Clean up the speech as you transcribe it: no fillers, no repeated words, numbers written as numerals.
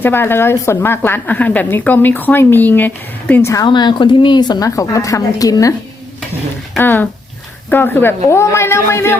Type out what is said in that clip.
ใช่ป่ะแล้วก็ส่วนมากร้านอาหารแบบนี้ก็ไม่ค่อยมีไง ตื่นเช้ามาคนที่นี่ส่วนมากเขาก็ทำกินนะ เออ ก็คือแบบโอ้ไม่แล้วไม่แล้ว